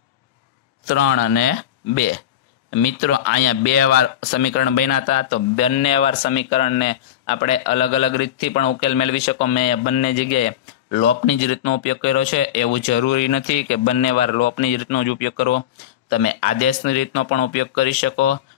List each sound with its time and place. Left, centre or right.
0.9 s speech: centre